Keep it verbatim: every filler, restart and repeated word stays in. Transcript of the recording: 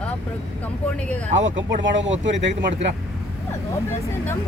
ಕಂಪೌಂಡಿಗೆ. ಆವಾಗ ಕಂಪೌಂಡ್ ಮಾಡುವಾಗ ಒತ್ತುವರಿ ತೆಗೆದು ಮಾಡ್ತೀರಾ? ನಮ್ಮ.